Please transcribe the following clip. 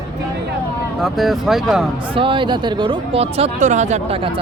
তাতে 6 কান। 6 দাঁতের গরু 75,000 টাকা।